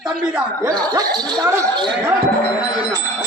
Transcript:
தம்பிதான். இருந்தாலும்.